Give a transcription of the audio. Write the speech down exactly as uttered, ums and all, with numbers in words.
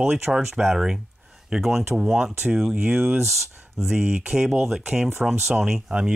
Fully charged battery. You're going to want to use the cable that came from Sony. I'm